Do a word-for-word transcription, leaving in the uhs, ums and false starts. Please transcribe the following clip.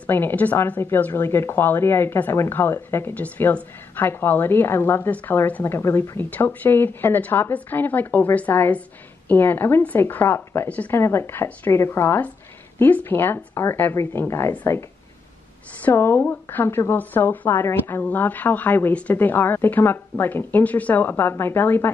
Explain it. It just honestly feels really good quality. I guess I wouldn't call it thick. It just feels high quality. I love this color. It's in like a really pretty taupe shade, and the top is kind of like oversized, and I wouldn't say cropped, but it's just kind of like cut straight across. These pants are everything, guys. Like, so comfortable, so flattering. I love how high-waisted they are. They come up like an inch or so above my belly button.